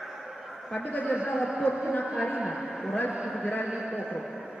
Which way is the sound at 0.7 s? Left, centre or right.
Left.